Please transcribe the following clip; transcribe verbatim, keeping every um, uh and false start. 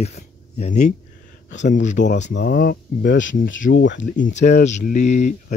يعني خصنا نوجدوا راسنا باش ننتجوا واحد الإنتاج اللي.